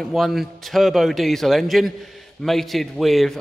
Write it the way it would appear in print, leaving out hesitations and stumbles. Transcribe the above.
1 turbo diesel engine mated with